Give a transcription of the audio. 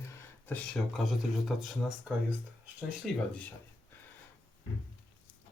Też się okaże, że ta trzynastka jest szczęśliwa dzisiaj.